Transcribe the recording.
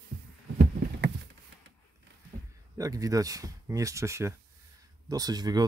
Jak widać, mieszczę się dosyć wygodnie.